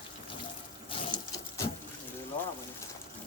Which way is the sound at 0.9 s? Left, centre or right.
Centre.